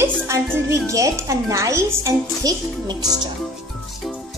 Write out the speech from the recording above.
This until we get a nice and thick mixture.